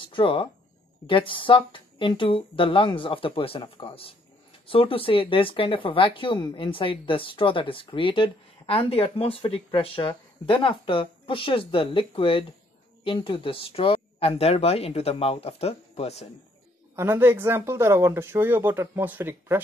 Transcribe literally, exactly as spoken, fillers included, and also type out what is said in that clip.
Straw gets sucked into the lungs of the person, of course. So to say, there's kind of a vacuum inside the straw that is created, and the atmospheric pressure then after pushes the liquid into the straw and thereby into the mouth of the person. Another example that I want to show you about atmospheric pressure.